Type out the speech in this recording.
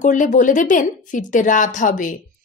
করলে বলে দেবেন ফিরতে রাত হবে।